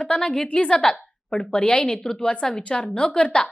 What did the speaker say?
करताना घेतली जातात, पण पर्यायी नेतृत्वाचा विचार न करता.